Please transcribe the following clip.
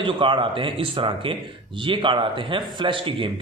जो कार्ड आते हैं इस तरह के, ये कार्ड आते हैं फ्लैश की गेम।